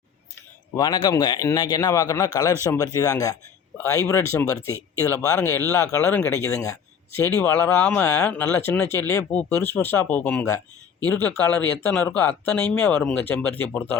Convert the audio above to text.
வணக்கம்ங்க. இன்றைக்கி என்ன பார்க்குறோன்னா கலர் செம்பருத்தி தாங்க, ஹைப்ரிட் செம்பருத்தி. இதில் பாருங்கள், எல்லா கலரும் கிடைக்குதுங்க. செடி வளராமல் நல்ல சின்ன செடியிலே பூ பெருசு பெருசாக பூக்குங்க. இருக்க கலர் எத்தனை இருக்கோ அத்தனையுமே வருங்க செம்பருத்தியை பொறுத்த.